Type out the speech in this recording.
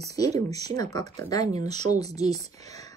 Сфере мужчина как-то, да, не нашел здесь.